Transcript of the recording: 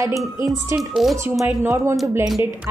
Adding instant oats, you might not want to blend it.